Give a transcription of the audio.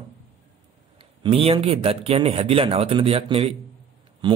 මීයන්ගේ දත් කියන්නේ හැදිලා නවතින දෙයක් නෙවෙයි.